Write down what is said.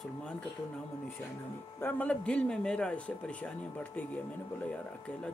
मुसलमान का तो नाम निशाना नहीं। मतलब दिल में मेरा ऐसे परेशानियाँ बढ़ते गया। मैंने बोला यार अकेला।